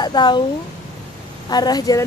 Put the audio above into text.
Tahu arah jalan.